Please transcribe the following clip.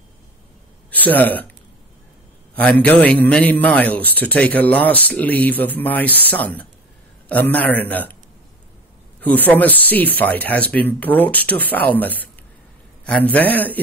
Sir, I'm going many miles to take a last leave of my son, a mariner, who from a sea fight has been brought to Falmouth, and there